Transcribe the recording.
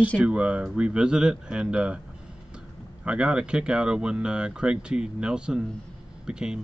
To revisit it, and I got a kick out of when Craig T. Nelson became